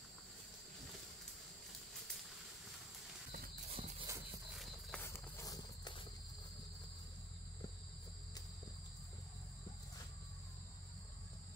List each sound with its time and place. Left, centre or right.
3.7 s horse: right
4.6 s clip-clop: centre
5.0 s walk: centre